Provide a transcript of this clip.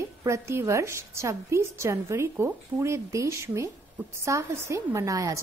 प्रतिवर्ष 26 जनवरी को पूरे देश में उत्साह से मनाया।